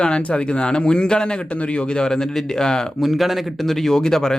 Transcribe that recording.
കാണാൻ സാധിക്കുന്നതാണ്. മുൻഗണന കിട്ടുന്നൊരു യോഗ്യത പറയുന്നത്, മുൻഗണന കിട്ടുന്നൊരു യോഗ്യത പറയുന്നത്.